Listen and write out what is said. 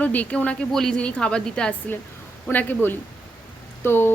ডেকে ওনাকে বলি, যিনি খাবার দিতে আসছিলেন ওনাকে বলি। তো।